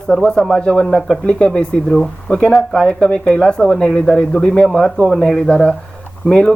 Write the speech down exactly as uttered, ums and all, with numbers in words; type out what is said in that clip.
ಸರ್ವ ಸಮಾಜವನ್ನು ಕಟ್ಟಲಿಕ್ಕೆ ಬಯಸಿದ್ರು, ಓಕೆನಾ? ಕಾಯಕವೇ ಕೈಲಾಸವನ್ನು ಹೇಳಿದ್ದಾರೆ, ದುಡಿಮೆಯ ಮಹತ್ವವನ್ನು ಹೇಳಿದ್ದಾರೆ. ಮೇಲು.